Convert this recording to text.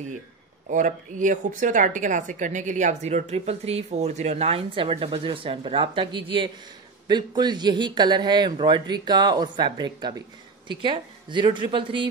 और अब ये खूबसूरत आर्टिकल हासिल करने के लिए आप 03334097007 पर राब्ता कीजिए। बिल्कुल यही कलर है एम्ब्रॉयडरी का और फैब्रिक का भी, ठीक है। 0333।